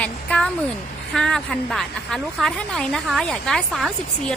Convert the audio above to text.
195,000 บาทนะคะ ลูกค้าท่านไหนนะคะ อยากได้ 34